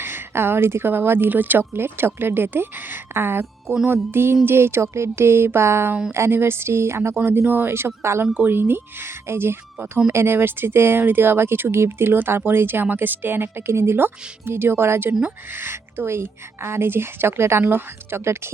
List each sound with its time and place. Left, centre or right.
0.0 s a woman's voice: right
8.3 s a woman's voice: right